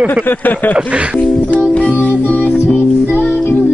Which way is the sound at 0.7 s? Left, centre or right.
Right.